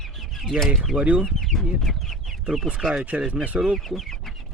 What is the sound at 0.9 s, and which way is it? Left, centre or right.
Speech, right.